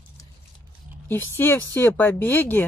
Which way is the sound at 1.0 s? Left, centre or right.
Centre.